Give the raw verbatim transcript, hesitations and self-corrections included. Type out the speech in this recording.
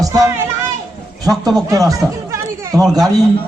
রাস্তা শক্তপোক্ত রাস্তা, তোমার গাড়ি।